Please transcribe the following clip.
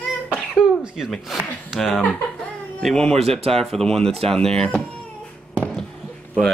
Excuse me. Need one more zip tie for the one that's down there. But